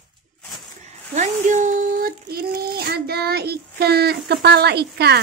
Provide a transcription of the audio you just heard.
Lanjut, ini ada ikan, kepala ikan.